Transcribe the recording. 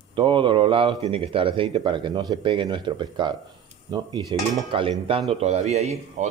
Todos los lados tiene que estar aceite para que no se pegue nuestro pescado, ¿no? Y seguimos calentando todavía ahí.